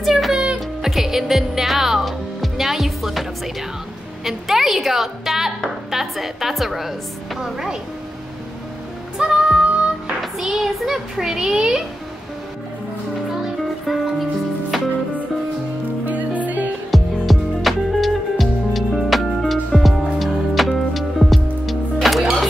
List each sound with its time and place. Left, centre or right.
0.0 s music: centre
0.4 s music: centre
4.2 s a woman's voice: centre
9.2 s music: centre
10.2 s a woman's voice: centre
13.8 s music: centre
16.1 s music: right
16.9 s music: centre